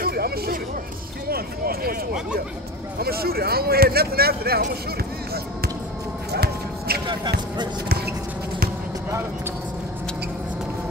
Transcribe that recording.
Shoot it. I'm gonna shoot it. 2-1, 2-1, 2-1, 2-1. Yeah. I'm gonna shoot it. I don't want to hear nothing after that. I'm gonna shoot it.